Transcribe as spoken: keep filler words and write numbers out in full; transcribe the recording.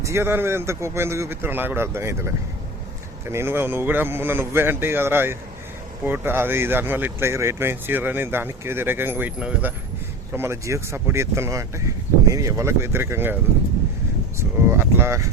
జియో దాని మీద ఎంత కోపం ఎందుకు చూపిస్తారో నాకు కూడా అర్థమవుతలే. నేను నువ్వు కూడా మొన్న నువ్వే అంటే కదరా పోర్ట్ అది దానివల్ల ఇట్లా రేట్లు పెంచిర్రని దానికి వ్యతిరేకంగా పెట్టినావు కదా, ఇప్పుడు మళ్ళీ జియోకి సపోర్ట్ చేస్తున్నావు అంటే నేను ఎవరికి వ్యతిరేకంగా కాదు. సో అట్లా.